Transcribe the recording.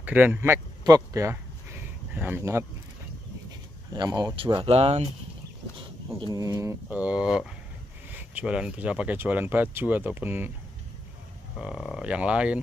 Grand Max Box ya. Ya minat yang mau jualan, mungkin jualan bisa pakai jualan baju ataupun yang lain.